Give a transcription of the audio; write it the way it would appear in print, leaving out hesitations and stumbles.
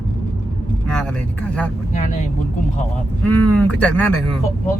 งานอะไรนี่กาชาติ งานในบุญกุ้มเขาครับ ก็จัดงานไหนเหรอ ผม